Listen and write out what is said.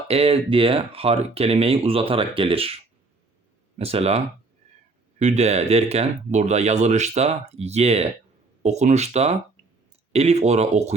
E diye kelimeyi uzatarak gelir. Mesela hüde derken burada yazılışta Y, okunuşta elif olarak.